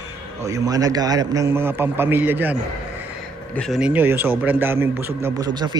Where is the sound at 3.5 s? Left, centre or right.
Centre.